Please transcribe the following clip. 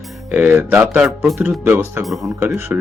দাতার প্রতিরোধ ব্যবস্থা গ্রহণকারী শরীর।